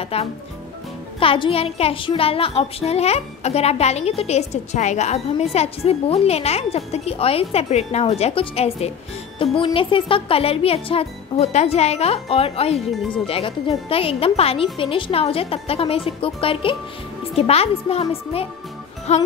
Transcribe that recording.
था। काजू यानी कैश्यू डालना ऑप्शनल है, अगर आप डालेंगे तो टेस्ट अच्छा आएगा। अब हमें इसे अच्छे से भून लेना है जब तक कि ऑयल सेपरेट ना हो जाए, कुछ ऐसे। तो भूनने से इसका कलर भी अच्छा होता जाएगा और ऑयल रिलीज़ हो जाएगा। तो जब तक एकदम पानी फिनिश ना हो जाए तब तक हमें इसे कुक करके इसके बाद इसमें हम हंग।